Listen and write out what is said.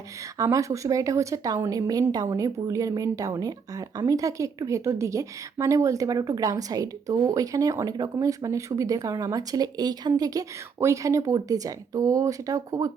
আমার শ্বশুরবাড়িটা হচ্ছে টাউনে, মেন টাউনে, পুরুলিয়ার মেন টাউনে। আর আমি থাকি একটু ভেতর দিকে, মানে বলতে পারো একটু গ্রাম সাইড। তো ওইখানে অনেক রকমের মানে সুবিধে, কারণ আমার ছেলে এইখান থেকে ওইখানে পড়তে যায়, তো সেটাও খুব।